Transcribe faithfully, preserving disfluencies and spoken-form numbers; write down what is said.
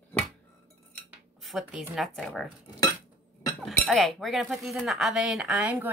Flip these nuts over. Okay, we're gonna put these in the oven. I'm going